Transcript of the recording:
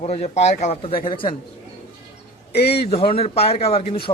পরে যে পায়ের কালারটা দেখে দেখছেন, এই ধরনের পায়ের কালার কিন্তু।